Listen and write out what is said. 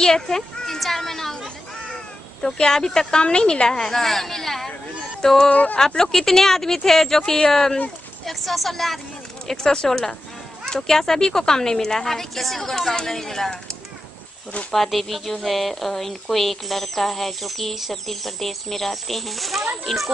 किए थे? 3-4 महीना हो गए। तो क्या अभी तक काम नहीं मिला है? नहीं मिला है। तो आप लोग कितने आदमी थे जो कि? 116 आदमी थे। 116। तो क्या सभी को काम नहीं मिला है? अभी किसी को काम नहीं मिला है। रूपा देवी जो है, इनको एक लड़का है जो कि सब दिन प्रदेश में रहते हैं। इनको।